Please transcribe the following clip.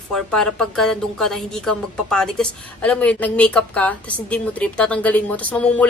Para pagka nandun ka na hindi ka magpapanik. Tapos, alam mo yun, nag-makeup ka, tapos hindi mo trip, tatanggalin mo, tapos mamumula.